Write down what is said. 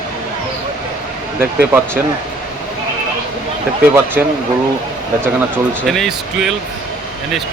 দেখতে পাচ্ছেন গরু বেচাকেনা চলছে। NH 12, NH।